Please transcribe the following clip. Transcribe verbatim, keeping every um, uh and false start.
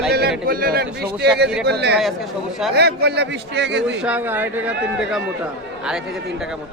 পাইকারি রেটে বিক্রি হচ্ছে। সবুজ শাক কি রেট হচ্ছে ভাই আজকে? সবুজ শাক করলে বিশ টাকা কেজি। শাক আড়াই টাকা তিন টাকা মোটা। আড়াই থেকে তিন টাকা মোটা।